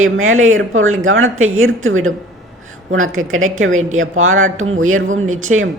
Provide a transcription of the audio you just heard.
மேலே இருப்பவர்களின் கவனத்தை ஈர்த்துவிடும். உனக்கு கிடைக்க வேண்டிய பாராட்டும் உயர்வும் நிச்சயம்.